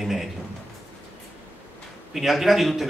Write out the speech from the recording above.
Medium. Quindi al di là di tutte